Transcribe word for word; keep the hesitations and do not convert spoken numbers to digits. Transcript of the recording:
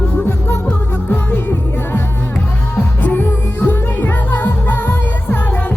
무조건 무조건이야. 그를 향한 나의 사랑.